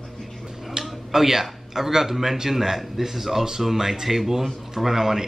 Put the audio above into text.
Oh yeah, I forgot to mention that this is also my table for when I want to